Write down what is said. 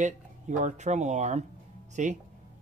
Get your tremolo arm. See?